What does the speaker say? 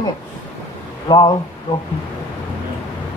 Love your people.